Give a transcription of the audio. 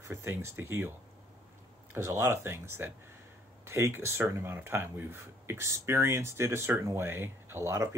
for things to heal. There's a lot of things that take a certain amount of time. We've experienced it a certain way. A lot of